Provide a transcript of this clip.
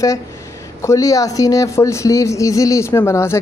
है, खुली आस्तीन है, full sleeves easily इसमें बना सकते।